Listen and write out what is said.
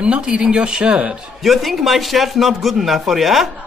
I'm not eating your shirt. You think my shirt's not good enough for you, huh?